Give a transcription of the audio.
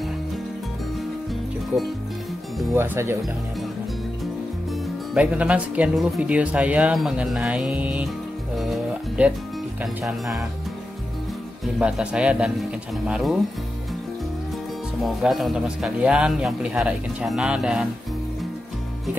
Cukup dua saja udangnya teman-teman. Baik teman-teman, sekian dulu video saya mengenai update ikan channa limbata saya dan ikan channa maru. Semoga teman-teman sekalian yang pelihara ikan channa dan ikan